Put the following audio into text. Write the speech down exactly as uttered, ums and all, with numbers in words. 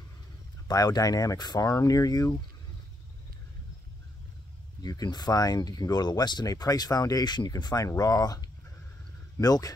A biodynamic farm near you. You can find, you can go to the Weston A. Price Foundation. You can find raw milk.